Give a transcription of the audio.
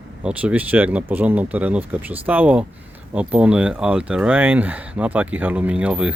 Oczywiście jak na porządną terenówkę przystało, opony All Terrain na takich aluminiowych.